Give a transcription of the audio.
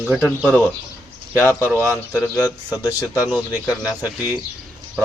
संघटन पर्व या पर्वांतर्गत सदस्यता नोंदणी करण्यासाठी.